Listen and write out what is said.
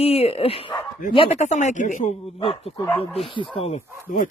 І я така сама, як і ви. Якщо ви тако, якби всі стали, давайте.